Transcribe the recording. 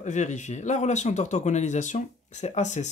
Vérifier. La relation d'orthogonalisation, c'est assez